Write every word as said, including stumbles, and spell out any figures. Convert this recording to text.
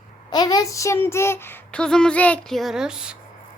Evet, şimdi tuzumuzu ekliyoruz.